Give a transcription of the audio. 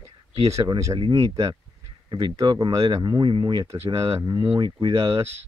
pieza con esa liñita. En fin, todo con maderas muy, muy estacionadas, muy cuidadas.